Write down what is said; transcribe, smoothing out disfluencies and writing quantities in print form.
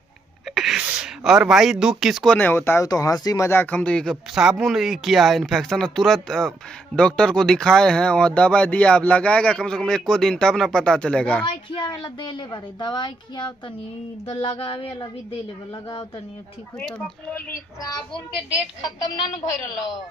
और भाई दुख किसको नहीं होता है, तो हंसी मजाक हम तो एक साबुन ही किया है इन्फेक्शन, तुरंत डॉक्टर को दिखाए हैं और दवाई दिया, अब लगाएगा कम से कम एक को दिन तब ना पता चलेगा। दवाई खियावे ला देले बारे, दवाई खियाव तनी, लगावे ला भी देले बा, लगाव तनी ठीक हो तब। साबुन के डेट खत्म ना न भइल रहलो।